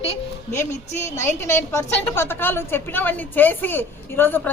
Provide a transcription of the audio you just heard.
మేము ఇచ్చి 99% పథకాలు చెప్పినవన్నీ చేసి ఈరోజు.